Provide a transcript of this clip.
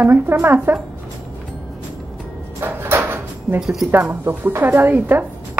Nuestra masa necesitamos 2 cucharaditas.